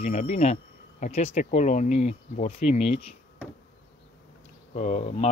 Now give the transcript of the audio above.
Bine, aceste colonii vor fi mici,